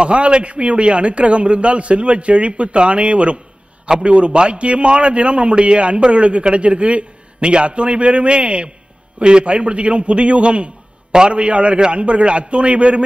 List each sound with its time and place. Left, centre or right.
0.0 s a man's voice: right
11.1 s a man's voice: centre
11.3 s a man's voice: right